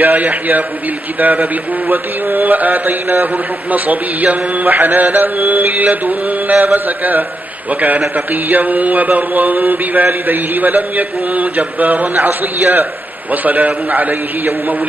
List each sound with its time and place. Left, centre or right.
0.0 s mantra: right
8.5 s mantra: right